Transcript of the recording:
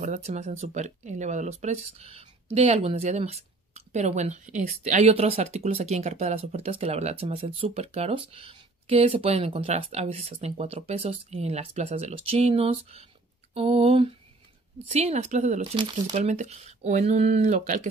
Verdad se me hacen súper elevados los precios de algunas diademas. Pero bueno, hay otros artículos aquí en Carpa de las Ofertas que la verdad se me hacen súper caros, que se pueden encontrar a veces hasta en 4 pesos en las plazas de los chinos, o sí, en las plazas de los chinos principalmente, o en un local que